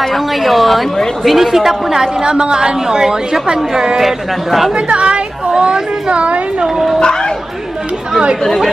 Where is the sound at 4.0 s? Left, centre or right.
Centre.